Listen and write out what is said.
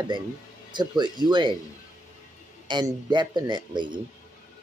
Heaven to put you in. And definitely.